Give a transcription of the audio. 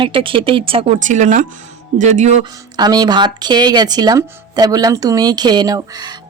একটা খেতে ইচ্ছা করছিল না, যদিও আমি ভাত খেয়ে গেছিলাম, তাই বললাম তুমিই খেয়ে নাও।